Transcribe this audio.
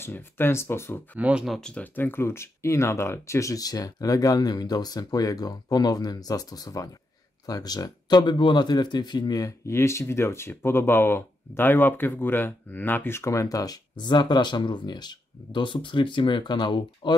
W ten sposób można odczytać ten klucz i nadal cieszyć się legalnym Windowsem po jego ponownym zastosowaniu. Także to by było na tyle w tym filmie. Jeśli wideo Ci się podobało, daj łapkę w górę, napisz komentarz. Zapraszam również do subskrypcji mojego kanału.